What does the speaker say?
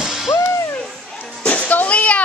Woo! Let's go, Leah!